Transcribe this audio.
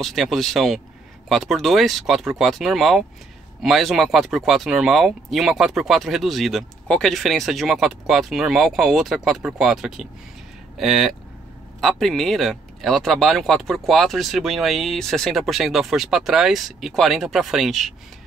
Você tem a posição 4x2, 4x4 normal, mais uma 4x4 normal e uma 4x4 reduzida. Qual que é a diferença de uma 4x4 normal com a outra 4x4 aqui? A primeira, ela trabalha um 4x4 distribuindo aí 60% da força para trás e 40% para frente.